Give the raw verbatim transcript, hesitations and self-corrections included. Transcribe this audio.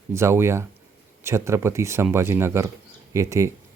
जाऊया छत्रपती संभाजीनगर येथे.